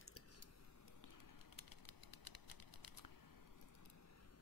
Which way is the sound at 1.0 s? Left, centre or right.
Left.